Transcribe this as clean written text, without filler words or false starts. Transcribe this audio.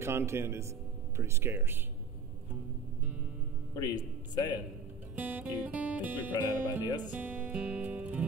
Content is pretty scarce. What are you saying? You think we've run out of ideas?